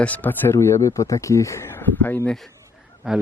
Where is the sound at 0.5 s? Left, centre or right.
Left.